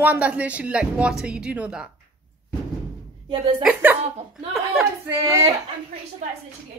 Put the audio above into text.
One that's literally like water, you do know that. Yeah, but there's no, I know, no, I'm pretty sure that's literally.